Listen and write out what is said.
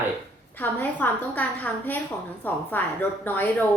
ทำให้ความต้องการทางเพศของทั้งสองฝ่ายลดน้อยล